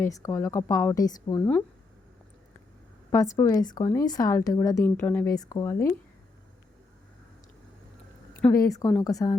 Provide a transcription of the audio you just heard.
వేసుకోవాలి, ఒక పావు టీ స్పూను పసుపు వేసుకొని సాల్ట్ కూడా దీంట్లోనే వేసుకోవాలి. వేసుకొని ఒకసారి.